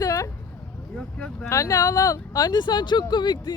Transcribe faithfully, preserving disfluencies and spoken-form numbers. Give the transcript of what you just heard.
Yok yok ben. Anne al al. Anne sen çok komiktin.